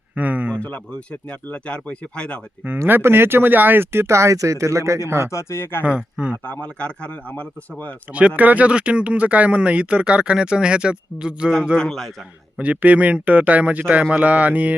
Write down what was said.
बुवा चला, भविष्यात आपल्याला चार पैसे फायदा होते. नाही, पण ह्याच्यामध्ये आहेच, ते तर आहेच आहे, त्याला काय त्याच्यामध्ये महत्वाचं एक आहे. आता आम्हाला कारखाना, आम्हाला तर समाधान आहे. शेतकऱ्याच्या दृष्टीने तुमचं काय म्हणणं आहे इतर कारखान्याचं आणि ह्याच्यात जर चांगला आहे, चांगला आहे. म्हणजे पेमेंट टायमाची टायमाला आणि.